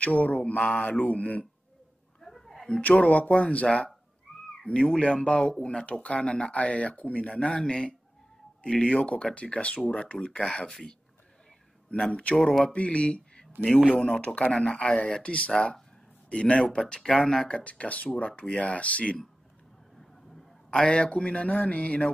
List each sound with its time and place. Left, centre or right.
0.0 s speech: left
0.9 s speech: left
2.2 s a sound: centre
3.0 s speech: left
5.9 s speech: left
8.9 s speech: left
12.0 s speech: left
15.5 s speech: centre
16.3 s speech: left
16.7 s speech: centre
17.6 s speech: left
20.8 s speech: left